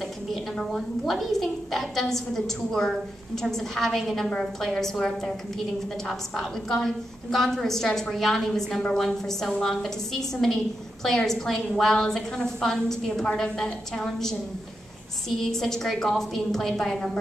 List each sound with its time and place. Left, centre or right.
0.3 s a woman's voice: centre